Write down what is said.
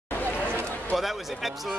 Well, that was absolutely.